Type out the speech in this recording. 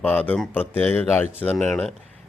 അപ്പോൾ അതും പ്രത്യേക കാഴ്ച തന്നെയാണ്.